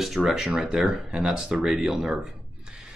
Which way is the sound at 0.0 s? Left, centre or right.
Centre.